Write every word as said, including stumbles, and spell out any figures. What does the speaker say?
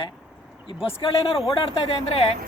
ಈ ಬಸ್ಗಳೇನಾದ್ರು ಓಡಾಡ್ತಾ ಇದೆ ಅಂದರೆ.